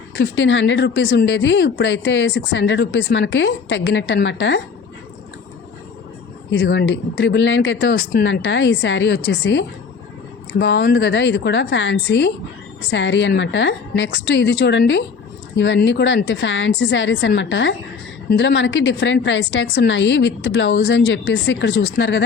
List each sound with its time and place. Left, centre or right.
0.2 s speech: left
6.5 s speech: left